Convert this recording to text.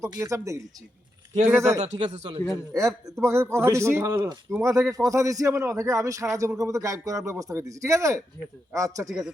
কি আছে আমি দেখে দিচ্ছি। ঠিক আছে? ঠিক আছে চাচা, ঠিক আছে, চলেন। এর তোমাকে কথা দিছি, তোমাদেরকে কথা দিছি, মানে ওদেরকে আমি সারা জীবনের মতো গায়েব করার ব্যবস্থা করে দিচ্ছি, ঠিক আছে? ঠিক আছে। আচ্ছা ঠিক আছে।